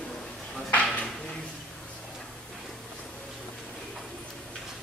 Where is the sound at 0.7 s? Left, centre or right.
Left.